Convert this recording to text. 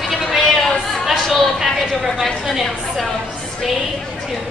We give away a special package over at my clinic, so stay tuned.